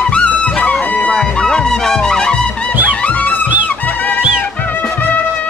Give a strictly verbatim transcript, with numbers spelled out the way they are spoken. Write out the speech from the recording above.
Ahí bailando.